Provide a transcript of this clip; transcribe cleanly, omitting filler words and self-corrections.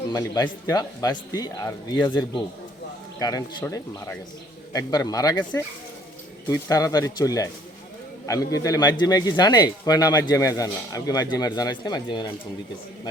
মানে বাইস্তি আর রিয়াজের বউ কারেন্ট শর্টে মারা গেছে, একবার মারা গেছে, তুই তাড়াতাড়ি চলে আয়। আমি কি তাহলে মাঝে মেয়ে কি জানে? কয় না মাঝে মেয়ে জান না। আমি কি মাঝে মেয়ের জানাইছি না, মাঝে মেয়ের আমি ফোন দিতেছি।